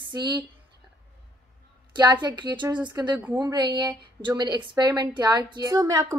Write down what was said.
सी क्या क्या क्रिएचर्स उसके अंदर घूम रही हैं जो मैंने एक्सपेरिमेंट तैयार किए। तो मैं आपको।